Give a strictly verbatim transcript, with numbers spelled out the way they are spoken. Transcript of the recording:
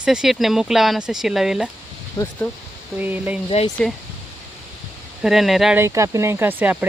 છે શેઠને મોકલાવાના છે શેલાવેલા દોસ્તો, તો એ લઈને જાય છે ઘરે ને રાડાઈ કાપી નાખ્યા છે આપણે.